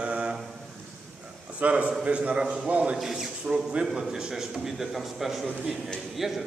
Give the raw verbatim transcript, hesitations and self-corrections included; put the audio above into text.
Зараз ви ж нарахували, і срок виплати ще ж піде там з першого квітня. Є же?